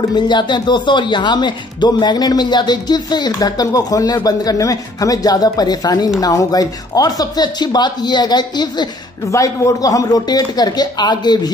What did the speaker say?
मिल जाते हैं दोस्तों, और यहाँ में दो मैग्नेट मिल जाते हैं जिससे इस ढक्कन को खोलने और बंद करने में हमें ज्यादा परेशानी ना हो गाइस। और सबसे अच्छी बात यह है गाइस, इस व्हाइट बोर्ड को हम रोटेट करके आगे भी